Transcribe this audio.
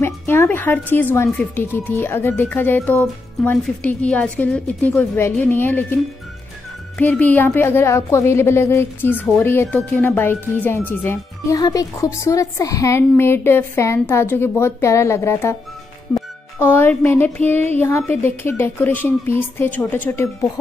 यहाँ पे हर चीज़ 150 की थी। अगर देखा जाए तो 150 की आजकल इतनी कोई वैल्यू नहीं है, लेकिन फिर भी यहाँ पे अगर आपको अवेलेबल अगर एक चीज़ हो रही है तो क्यों ना बाय की जाए चीज़ें। यहाँ पे एक खूबसूरत सा हैंडमेड फ़ैन था जो कि बहुत प्यारा लग रहा था। और मैंने फिर यहाँ पे देखे डेकोरेशन पीस थे छोटे छोटे, बहुत।